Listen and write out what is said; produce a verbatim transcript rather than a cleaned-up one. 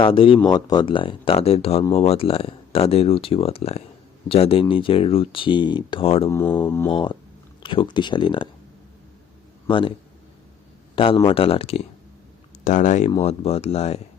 তাদেরই মত বদলায়, তাদের ধর্ম বদলায়, তাদের রুচি বদলায়। যাদের নিজের রুচি, ধর্ম, মত শক্তিশালী নয়, মানে টালমাটাল আর কি, তারাই মত বদলায়।